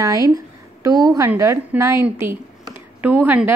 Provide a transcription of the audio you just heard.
9, 290, 200.